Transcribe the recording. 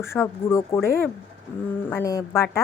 সব গুঁড়ো করে মানে বাটা।